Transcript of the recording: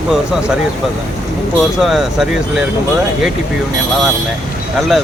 30 வருஷம் சர்வீஸ் பார்த்தேன். 30 வருஷம் சர்வீஸில் இருக்கும்போது ஏடிபி யூனியனில் தான் இருந்தேன். நல்ல.